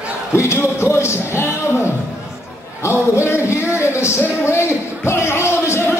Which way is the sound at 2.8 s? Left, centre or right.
Left.